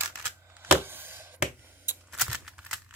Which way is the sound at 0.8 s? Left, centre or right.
Right.